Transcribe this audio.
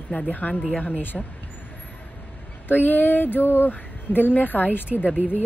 इतना ध्यान दिया हमेशा। तो ये जो दिल में ख्वाहिश थी दबी हुई।